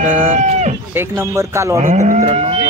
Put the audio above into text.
तर एक नंबर कालवाड होतं मित्रांनो.